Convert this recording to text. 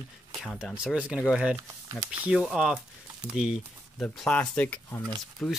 Countdown. So we're just going to go ahead and peel off the plastic on this booster.